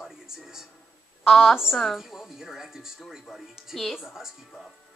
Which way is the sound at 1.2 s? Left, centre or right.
Centre.